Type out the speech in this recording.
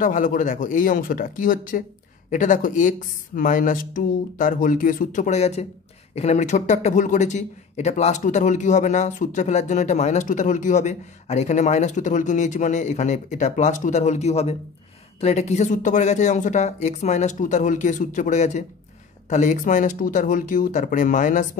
ভালো করে দেখো, এই অংশটা কি হচ্ছে, এটা দেখো x minus two তার হোল কিউবের সূত্র পড়ে গেছে। এখানে আমি ছোট্ট একটা ভুল করেছি, এটা প্লাস টু তার হোল কিউ হবে না, সূত্রে ফেলার জন্য এটা মাইনাস টু তার হোল কিউ হবে, আর এখানে মাইনাস টু তার হোল কিউ নিয়েছি মানে এখানে এটা প্লাস টু তার হোল কিউ হবে। তাহলে এটা কিসের সূত্র পড়ে গেছে এই অংশটা? X minus two তার হোল কিউ সূত্রে পড়ে গেছে। তাহলে x minus two তার হোল কিউ, তারপরে মাইনাস।